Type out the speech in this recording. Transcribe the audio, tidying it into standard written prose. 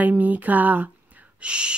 Mica.